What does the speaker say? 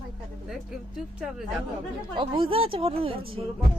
চুপচাপ ও বুঝতে পারছে ফটো তুলছি।